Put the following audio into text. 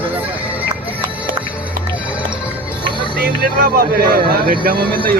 రెడ్డమ్మ మీద.